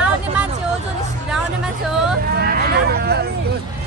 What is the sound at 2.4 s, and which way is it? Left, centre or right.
Speech, right.